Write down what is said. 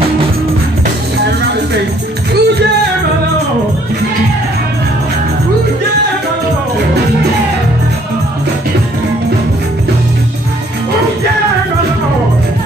Everybody say, ooh yeah, my Lord. Ooh yeah, my Lord. Ooh yeah, my Lord.